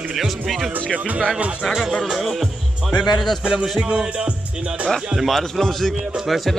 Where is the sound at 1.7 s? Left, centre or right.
Centre.